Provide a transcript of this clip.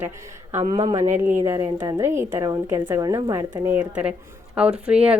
ಅಮ್ಮ ಮನೇಲಿ ಇದ್ದಾರೆ ಅಂತಂದರೆ ಈ ಥರ ಒಂದು ಕೆಲಸಗಳನ್ನ ಮಾಡ್ತಾನೆ ಇರ್ತಾರೆ. ಅವ್ರು ಫ್ರೀಯಾಗಿ.